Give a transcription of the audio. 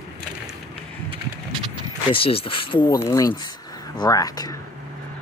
This is the full length rack.